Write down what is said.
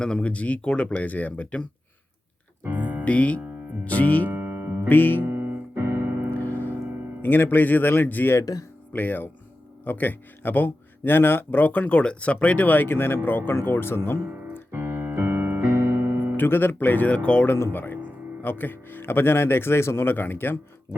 നമുക്ക് G code play ചെയ്യാൻ പറ്റും. D G B ഇങ്ങനെ പ്ലേ ചെയ്താലും ജി ആയിട്ട് പ്ലേ ആവും. ഓക്കെ, അപ്പോൾ ഞാൻ ആ broken code separate വായിക്കുന്നതിന് broken codes എന്നും ടുഗദർ പ്ലേ ചെയ്താൽ കോഡെന്നും പറയും. ഓക്കെ, അപ്പോൾ ഞാൻ അതിന്റെ എക്സസൈസ് ഒന്നുകൂടെ കാണിക്കാം.